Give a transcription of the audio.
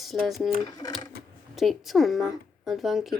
Źle z nim. Czyli co on ma? Adwanki.